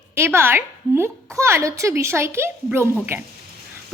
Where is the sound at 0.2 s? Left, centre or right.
Right.